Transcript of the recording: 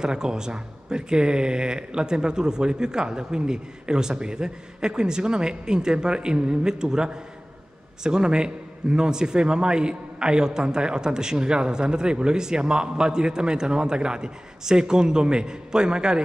Cosa, perché la temperatura fuori è più calda, quindi, e lo sapete, e quindi secondo me in vettura, secondo me non si ferma mai ai 80, 85 gradi, 83, quello che sia, ma va direttamente a 90 gradi, secondo me. Poi magari.